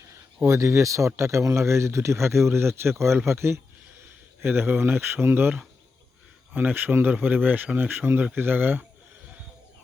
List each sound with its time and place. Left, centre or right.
0.4 s speech: right